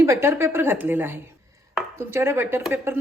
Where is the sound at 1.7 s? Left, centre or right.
Centre.